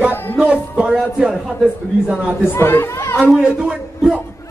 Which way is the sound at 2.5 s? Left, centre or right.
Left.